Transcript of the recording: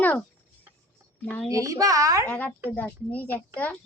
এইবার 71 10 19 100।